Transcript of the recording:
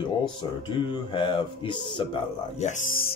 We also do have Isabella. Yes.